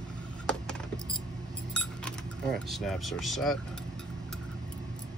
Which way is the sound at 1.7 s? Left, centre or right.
Centre.